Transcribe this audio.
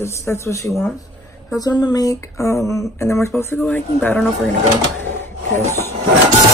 That's what she wants. That's what I'm gonna make. And then we're supposed to go hiking, but I don't know if we're gonna go because.